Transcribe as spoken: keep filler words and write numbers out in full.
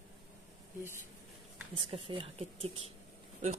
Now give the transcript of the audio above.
Bir Nescafe'yi hak ettik.